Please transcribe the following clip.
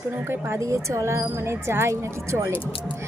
নৌকায় পা দিয়ে চলা মানে যায় নাকি চলে।